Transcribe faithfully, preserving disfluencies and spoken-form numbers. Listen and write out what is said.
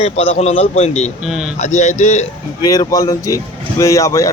పదకొండు వందలు పోయింది. అది అయితే వెయ్యి రూపాయల నుంచి వెయ్యి యాభై.